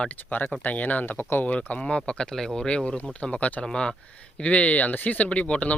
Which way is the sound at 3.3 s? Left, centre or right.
Left.